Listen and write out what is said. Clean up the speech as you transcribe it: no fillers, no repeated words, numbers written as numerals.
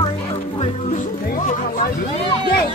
Yes.